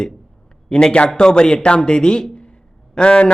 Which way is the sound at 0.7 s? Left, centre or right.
Left.